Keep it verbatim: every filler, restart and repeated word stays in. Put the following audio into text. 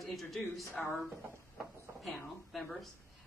To introduce our panel members.